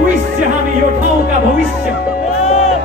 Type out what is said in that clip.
भविष्य, हामी यो ठाउँका भविष्य।